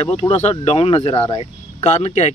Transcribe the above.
वो थोड़ा सा डाउन नज़र आ रहा है, कारण क्या है?